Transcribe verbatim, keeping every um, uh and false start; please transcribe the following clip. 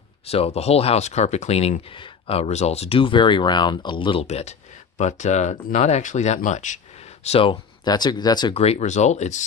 So the whole house carpet cleaning, uh, results do vary around a little bit, but, uh, not actually that much. So that's a, that's a great result. It's